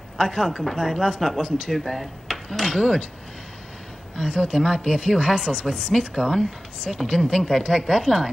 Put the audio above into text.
I can't complain. Last night wasn't too bad. Oh, good. I thought there might be a few hassles with Smith gone. Certainly didn't think they'd take that line.